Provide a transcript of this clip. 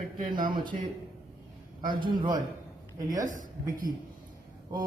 সাসপেক্টের নাম আছে অর্জুন রয় এলিয়াস বিকি। ও।